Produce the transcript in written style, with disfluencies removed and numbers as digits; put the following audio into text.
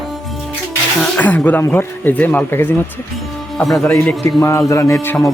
গুদাম ঘর, এই যে মাল প্যাকেজিং হচ্ছে। আপনারা যারা ইলেকট্রিক মাল, যারা নেট সামগ্রী।